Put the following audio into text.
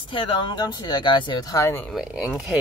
車黨今次就介紹 Tiny 微影 K。